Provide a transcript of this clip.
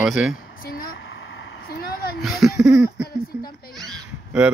¿Oh, sí? Si no la nieve, no va a estar así tan pegada.